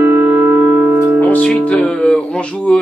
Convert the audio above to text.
Ensuite, on joue